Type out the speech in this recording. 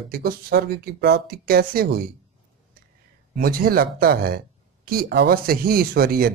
व्यक्ति को स्वर्ग की प्राप्ति कैसे हुई? मुझे लगता है कि अवश्य ही ईश्वरीय।